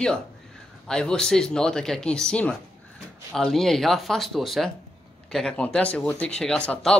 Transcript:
Ó. Aí vocês notam que aqui em cima a linha já afastou, certo? O que é que acontece? Eu vou ter que chegar essa tábua.